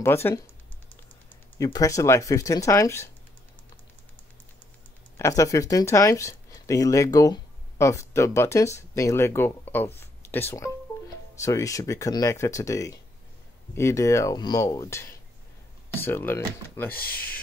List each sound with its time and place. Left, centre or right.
0.0 s speech: centre
1.6 s speech: centre
5.1 s speech: centre
16.9 s speech: left